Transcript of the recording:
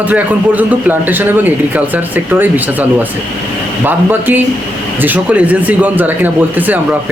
এখন পর্যন্ত প্লান্টেশন এবং এগ্রিকালচার সেক্টরেই ভিসা চালু আছে। বাদ বাকি যে সকল এজেন্সিগণ যারা কিনা বলতেছে আমরা